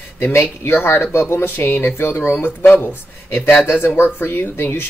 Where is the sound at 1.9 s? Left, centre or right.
Left.